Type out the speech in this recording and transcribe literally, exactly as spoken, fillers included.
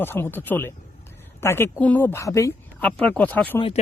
কথা মতো চলে, তাকে কোনোভাবেই আপনার কথা শোনাইতে।